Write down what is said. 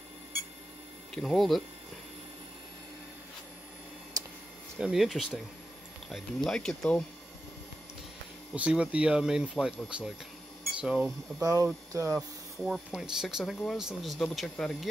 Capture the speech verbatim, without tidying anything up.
You can hold it. It's gonna be interesting. I do like it though. We'll see what the uh, main flight looks like. So about uh, four point six, I think it was. Let me just double check that again.